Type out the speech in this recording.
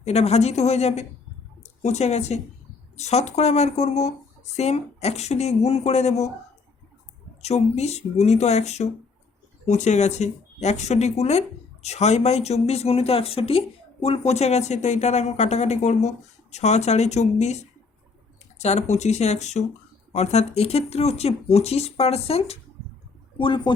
এটা ভাজিত হয়ে যাবে, পচে গেছে। শতকরা বার করব, সেম 100 দিয়ে গুণ করে দেব, 24 গুণিত 100 পচে গেছে। 100টি কুলের 6/24 গুণিত 100টি কুল পচে গেছে। তো এটা দেখো কাটাকাটি করব, 6 4 24, 4 25-এ 100, অর্থাৎ এক্ষেত্রে হচ্ছে 25% কুল।